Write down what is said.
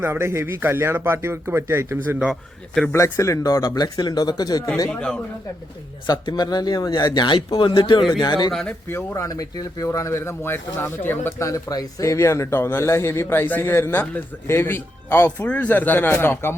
അവിടെ ഹെവി കല്യാണ പാർട്ടികൾക്ക് പറ്റിയ ഐറ്റംസ് ഉണ്ടോ, XXXL ഉണ്ടോ, XXL ഉണ്ടോ എന്നൊക്കെ ചോദിക്കുന്നത്. സത്യം പറഞ്ഞാല് ഞാൻ ഇപ്പൊ വന്നിട്ടേ ഉള്ളൂ. ഞാൻ പ്യൂർ ആണ്, മെറ്റീരിയൽ പ്യൂർ ആണ് വരുന്നത്. 3484 പ്രൈസ്. ഹെവി ആണ് കേട്ടോ, നല്ല ഹെവി പ്രൈസിങ് വരുന്ന ഹെവി ഫുൾ സർക്കനാ കേട്ടോ.